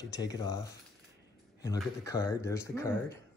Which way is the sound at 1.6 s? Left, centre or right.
Centre.